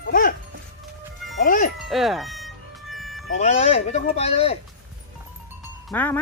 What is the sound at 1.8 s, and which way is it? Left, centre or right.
Speech, centre.